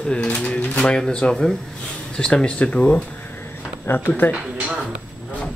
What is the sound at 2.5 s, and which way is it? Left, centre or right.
Speech, left.